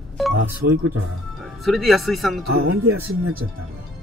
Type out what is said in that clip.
あ、そういうことな。はい、それで安井さんのところ。あ、ほんで安井になっちゃったんだ。